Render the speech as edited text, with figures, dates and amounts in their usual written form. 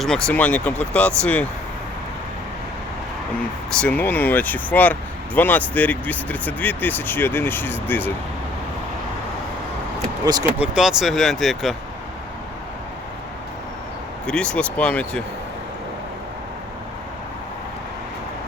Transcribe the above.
Максимальні комплектації. Ксенон, омивачі фар. 12 рік, 232 тисячі, 1,6 дизель. Ось комплектація, гляньте яка. Крісло з пам'яті.